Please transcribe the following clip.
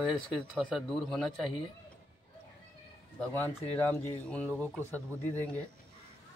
इसके थोड़ा सा दूर होना चाहिए। भगवान श्री राम जी उन लोगों को सद्बुद्धि देंगे।